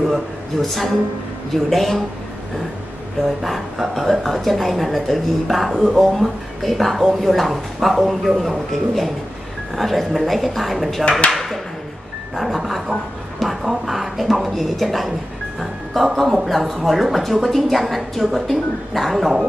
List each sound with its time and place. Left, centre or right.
0.1 s speech: centre
3.4 s speech: centre
11.1 s speech: centre
11.3 s a sound: centre
12.4 s speech: centre